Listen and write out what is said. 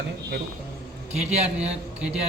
మీరు కేటీఆర్.